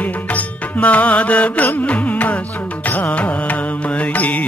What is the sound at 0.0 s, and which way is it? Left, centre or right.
Music, left.